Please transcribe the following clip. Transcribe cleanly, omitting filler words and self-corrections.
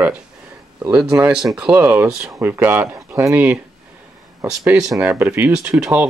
The lid's nice and closed. We've got plenty of space in there, but if you use too tall